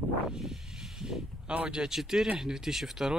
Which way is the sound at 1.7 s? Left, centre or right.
Centre.